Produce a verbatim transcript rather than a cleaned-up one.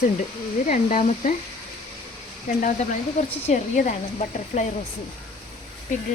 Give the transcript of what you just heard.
ഉണ്ട്. ഇത് രണ്ടാമത്തെ രണ്ടാമത്തെ പ്ലാന്റ്. ഇത് കുറച്ച് ചെറിയതാണ്, butterfly rose pink.